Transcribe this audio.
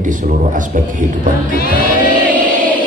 Di seluruh aspek kehidupan kita.